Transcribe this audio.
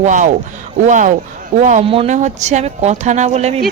Wow wow wow, মনে হচ্ছে আমি কথা না বলে আমি।